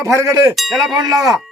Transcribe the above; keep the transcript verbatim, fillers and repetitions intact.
फरगडे, त्याला फोन लावा.